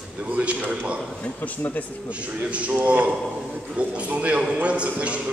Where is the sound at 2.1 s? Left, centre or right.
Right.